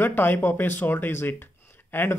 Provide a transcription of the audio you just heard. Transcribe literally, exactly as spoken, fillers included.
What type of a salt is it and